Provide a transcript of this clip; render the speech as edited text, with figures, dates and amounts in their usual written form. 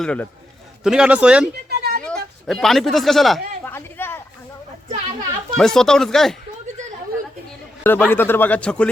ठेवल्यात. तुम्ही काढलं सोयन? ए, पाणी पितोस कशाला? म्हणजे स्वतःहूनच काय? तर बघितलं तर बघा छकुली.